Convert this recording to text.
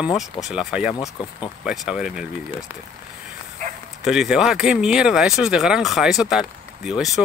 O se la fallamos, como vais a ver en el vídeo este. Entonces dice, ¡ah, qué mierda! Eso es de granja, eso tal. Digo, eso.